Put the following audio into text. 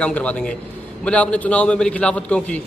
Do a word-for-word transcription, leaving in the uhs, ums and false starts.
काम करवा देंगे। बोले आपने चुनाव में मेरी खिलाफत क्यों की?